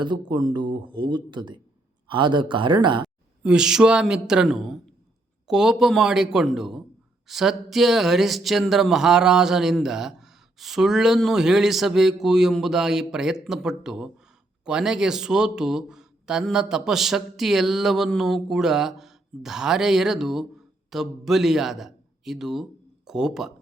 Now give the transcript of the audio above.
ಕರೆದುಕೊಂಡು ಹೋಗುತ್ತದೆ. ಆದ ಕಾರಣ ವಿಶ್ವಾಮಿತ್ರನು ಕೋಪ ಮಾಡಿಕೊಂಡು ಸತ್ಯ ಹರಿಶ್ಚಂದ್ರ ಮಹಾರಾಜನಿಂದ ಸುಳ್ಳನ್ನು ಹೇಳಿಸಬೇಕು ಎಂಬುದಾಗಿ ಪ್ರಯತ್ನಪಟ್ಟು ಕೊನೆಗೆ ಸೋತು ತನ್ನ ತಪಶಕ್ತಿಯೆಲ್ಲವನ್ನೂ ಕೂಡ ಧಾರೆ ಎರೆದು ತಬ್ಬಲಿಯಾದ. ಇದು ಕೋಪ.